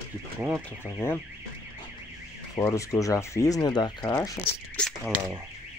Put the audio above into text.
Aqui pronto, tá vendo? Fora os que eu já fiz, né, da caixa. Olha lá, ó.